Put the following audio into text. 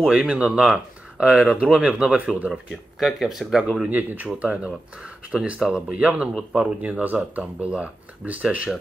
А именно на аэродроме в Новофедоровке. Как я всегда говорю, нет ничего тайного, что не стало бы явным. Вот пару дней назад там была блестящая